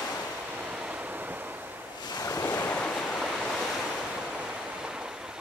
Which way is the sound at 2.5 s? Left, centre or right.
Left.